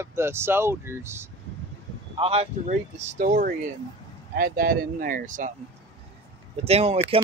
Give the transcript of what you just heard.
The soldiers. I'll have to read the story and add that in there or something. But then when we come